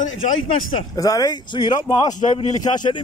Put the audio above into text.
Drive, mister. Is that right? So you're up my arse driving, nearly crash into